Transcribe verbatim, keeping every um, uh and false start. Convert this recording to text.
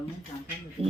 สามพัน